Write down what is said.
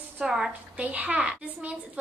Sword they had. This means it